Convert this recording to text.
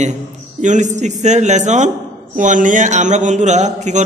Unit 6-এর lesson 1 নিয়ে আমরা বন্ধুরা কি।